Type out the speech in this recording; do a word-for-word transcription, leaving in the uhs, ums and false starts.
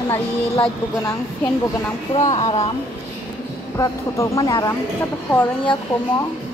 Nari light bo gwnang, fan bo gwnang, pura aram, pura thotok mani aram hor wngya khomo.